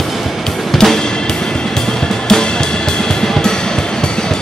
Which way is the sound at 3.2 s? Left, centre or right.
Centre.